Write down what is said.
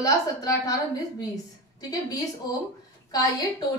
16, 17, 18, 19, 20, ठीक है, 20 ओम का ये।